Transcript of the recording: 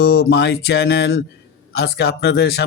My channel. আজকে আপনাদের সামনে।